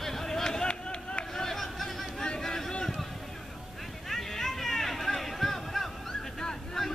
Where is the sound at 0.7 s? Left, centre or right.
Left.